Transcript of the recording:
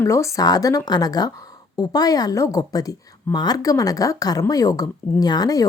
సాధనం అనగా ఉపాయాల్లో గొప్పది. మార్గమనగా కర్మయోగం, జ్ఞానయోగం.